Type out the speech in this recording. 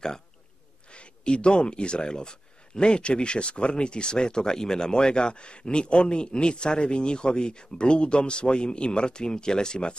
I dom Izraelov neće više skvrniti svetoga imena mojega, ni oni, ni carevi njihovi, bludom svojim i mrtvim tjelesima.